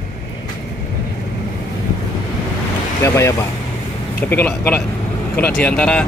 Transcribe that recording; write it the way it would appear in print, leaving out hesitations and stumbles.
Ya Pak, ya Pak. Tapi kalau di antara.